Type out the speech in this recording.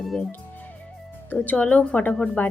আর কি। তো চলো ফটাফট বাড়ি।